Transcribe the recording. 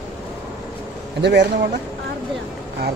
എന്റെ പേരെന്താ മോളുടെ? ആർദ്ര.